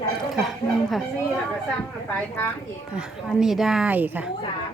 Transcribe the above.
ค่ะนั่นค่ะ ค่ะ อันนี้ได้ค่ะ